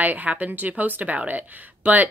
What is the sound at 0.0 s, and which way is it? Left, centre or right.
Speech, right.